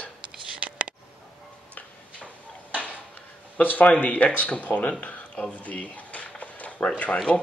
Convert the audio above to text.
Let's find the x component of the right triangle.